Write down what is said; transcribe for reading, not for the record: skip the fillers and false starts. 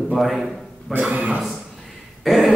By Hamas. And